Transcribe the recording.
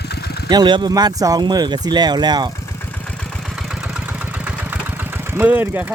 ยังเหลือประมาณ 2 มื้อก็สิแล้วแล้ว มื้ออื่นก็